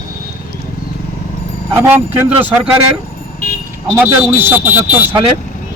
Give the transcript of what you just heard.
এবং কেন্দ্র সরকারের আমাদের 1975 সালে।